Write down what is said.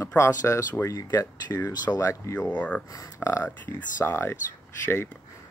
The process where you get to select your teeth size, shape.